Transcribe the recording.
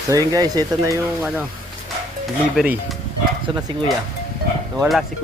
So yun guys, ito na yung ano, delivery. So na si Kuya. Nawala si